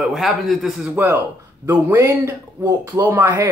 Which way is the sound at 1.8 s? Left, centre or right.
Right.